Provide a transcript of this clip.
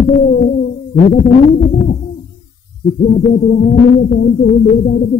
اوہنے کہیا، تینوں نہیں پتا؟ پچھنا پیا، توں آیا نہیں اے، ٹائم تے ہن لیٹ آیا تے۔